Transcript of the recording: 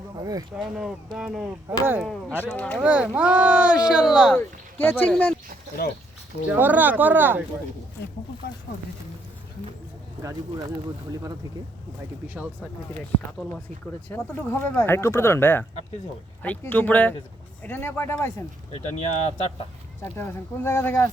হবে হবে হবে, মাশাআল্লাহ। Catching man কররা কররা। গাজীপুর রাজনগর ধলিপাড়া থেকে ভাইটি বিশাল আকৃতির একটি কাতল মাছ হিট করেছেন। কতটুকু হবে ভাই? আরেকটু উপরে তোলেন ভাইয়া। 8 কেজি হবে। আরেকটু উপরে। এটা নিয়ে কয়টা পাইছেন? এটা নিয়ে চারটা। চারটা পাইছেন। কোন জায়গা থেকে?